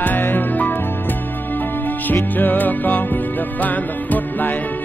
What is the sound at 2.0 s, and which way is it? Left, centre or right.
Music, left.